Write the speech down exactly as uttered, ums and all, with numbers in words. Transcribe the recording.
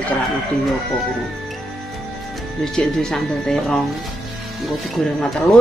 Celakno dhewe apa ngono. Wis jek duwe sambel terong. Engko digoreng telur.